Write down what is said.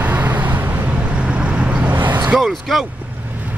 Let's go, let's go.